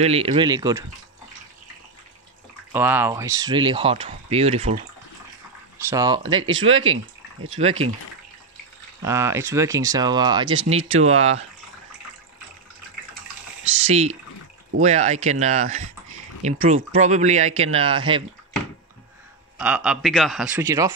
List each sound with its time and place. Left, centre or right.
0.0 s speech: centre
2.7 s speech: centre
5.9 s speech: centre
9.0 s speech: centre
10.8 s speech: right
11.1 s speech: centre
13.8 s speech: centre
19.6 s a man's voice: centre